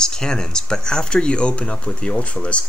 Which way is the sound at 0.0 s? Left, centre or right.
Centre.